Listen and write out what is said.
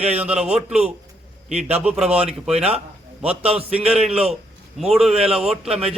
500 ఓట్లు ఈ డబ్బు ప్రభావానికి పోయినా మొత్తం సింగరేణిలో 3000 ఓట్ల.